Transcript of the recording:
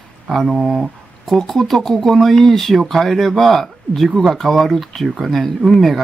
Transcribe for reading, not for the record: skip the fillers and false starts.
こことここの因子を変えれば軸が変わるっていうかね、運命が。